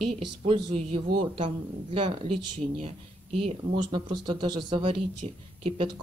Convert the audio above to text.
И использую его там для лечения. И можно просто даже заварить кипятком.